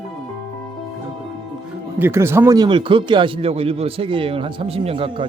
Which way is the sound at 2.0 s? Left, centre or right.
Centre.